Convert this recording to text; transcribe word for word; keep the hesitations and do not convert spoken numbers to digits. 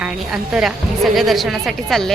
आणि अंतरा हे सगळे दर्शनासाठी चालले.